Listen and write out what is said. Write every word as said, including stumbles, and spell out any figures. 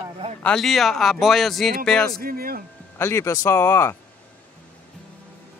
Ali a, a boiazinha de pesca. Ali, pessoal, ó.